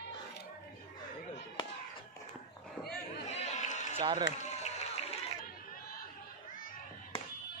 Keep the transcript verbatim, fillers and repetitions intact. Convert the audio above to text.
चार रन.